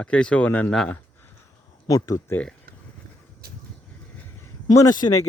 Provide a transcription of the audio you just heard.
ಕೇಶವನನ್ನು ಮುಟ್ಟುತ್ತೆ. ಮನುಷ್ಯನಿಗೆ.